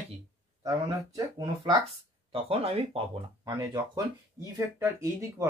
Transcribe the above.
কি? তার মানে হচ্ছে কোনো ফ্লাক্স তখন আমি পাবো না। মানে যখন ই ভেক্টর এই দিক।